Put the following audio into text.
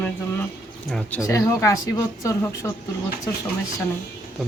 জন্য। আচ্ছা। সে হোক 80 বছর হোক 70 বছর, সমস্যা নেই। তো।